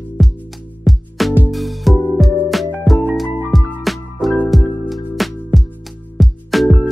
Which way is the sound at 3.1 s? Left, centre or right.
Centre.